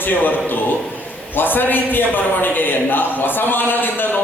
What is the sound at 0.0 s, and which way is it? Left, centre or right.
A man's voice, left.